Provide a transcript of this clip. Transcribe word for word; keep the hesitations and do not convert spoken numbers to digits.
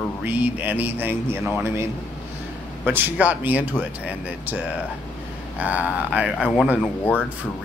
Read anything, you know what I mean? But she got me into it, and it, uh, uh, I, I won an award for